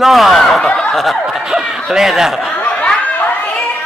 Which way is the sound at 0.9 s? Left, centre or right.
Centre.